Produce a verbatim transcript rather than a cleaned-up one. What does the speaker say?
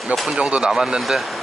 몇 분 정도 남았는데.